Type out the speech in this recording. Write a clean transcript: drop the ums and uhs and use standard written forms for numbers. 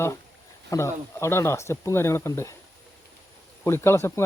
കണ്ടോ, അവിടെ കണ്ടോ സ്റ്റെപ്പും കാര്യങ്ങളൊക്കെ ഉണ്ട്. കുളിക്കാനുള്ള സ്റ്റെപ്പും.